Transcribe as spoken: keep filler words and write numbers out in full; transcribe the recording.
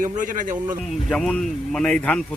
নিয়ম রয়েছে না যে অন্য যেমন মানে এই ধান।